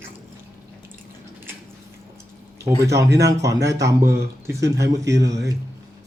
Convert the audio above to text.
โทรไปจองที่นั่งก่อนได้ตามเบอร์ที่ขึ้นให้เมื่อกี้เลย